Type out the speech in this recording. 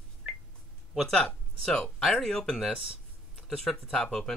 What's up? So, I already opened this. Just ripped the top open.